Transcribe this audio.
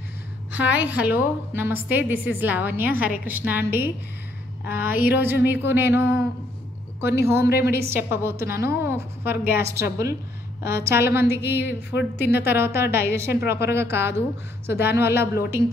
Hi, hello, నమస్తే. This is Lavanya. Hare Krishna అండి. ఈరోజు మీకు నేను కొన్ని హోమ్ రెమెడీస్ చెప్పబోతున్నాను for gas trouble. చాలామందికి ఫుడ్ తిన్న తర్వాత డైజెషన్ ప్రాపర్గా కాదు. సో దానివల్ల బ్లోటింగ్.